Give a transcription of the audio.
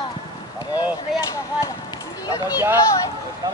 Vamos. Vaya cagada. Estamos ya.